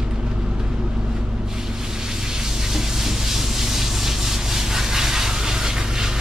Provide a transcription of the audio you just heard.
(no speech)